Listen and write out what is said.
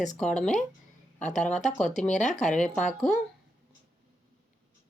వేసుకోవడమే. ఆ తర్వాత కొత్తిమీర, కరివేపాకు.